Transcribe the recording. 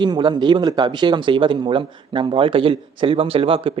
மூலம் தெய்வங்களுக்கு அபிஷேகம் செய்வதன் மூலம் நம் வாழ்க்கையில் செல்வம் செல்வாக்கு.